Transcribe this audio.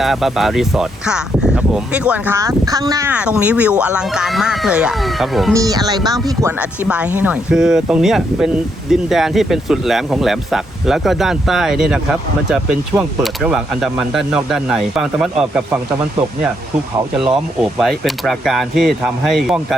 บาบารีสอร์ท ค่ะ ครับผม พี่กวนคะ ข้างหน้าตรงนี้วิวอลังการมากเลยอ่ะ ครับผม มีอะไรบ้างพี่กวนอธิบายให้หน่อย คือตรงเนี้ยเป็นดินแดนที่เป็นสุดแหลมของแหลมสัก แล้วก็ด้านใต้นี่นะครับ มันจะเป็นช่วงเปิดระหว่างอันดามันด้านนอกด้านใน ฝั่งตะวันออกกับฝั่งตะวันตกเนี่ยภูเขาจะล้อมโอบไว้เป็นปราการที่ทำให้ป้องกัน